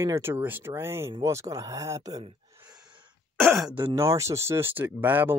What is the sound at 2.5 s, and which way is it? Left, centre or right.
Sigh, centre.